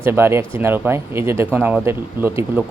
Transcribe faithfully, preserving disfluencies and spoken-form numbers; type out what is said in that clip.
বাড়ি এক চেনার উপায়। এই যে দেখুন আমাদের লতিগুলো।